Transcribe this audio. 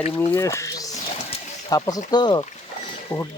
মেরে সাপ আছে তো।